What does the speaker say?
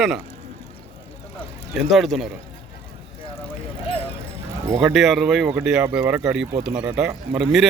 ఎంత అడుగుతున్నారు? 1.60, 1.50 వరకు అడిగిపోతున్నారట. మరి మీరే?